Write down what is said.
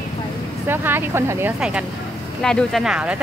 เสื้อผ้าที่คนแถวนี้เขาใส่กันแลดูจะหนาวแล้ว